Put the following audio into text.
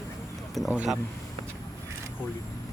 เป็นโอลิน โอลิน